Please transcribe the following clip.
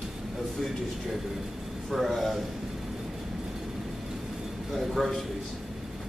A food distributor for groceries.